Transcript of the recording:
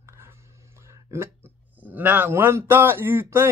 Not one thought you think.